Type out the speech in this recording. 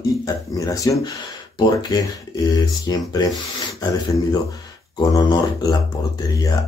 Y admiración porque siempre ha defendido con honor la portería.